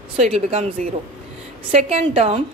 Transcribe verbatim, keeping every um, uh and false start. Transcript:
So it will become zero. Second term.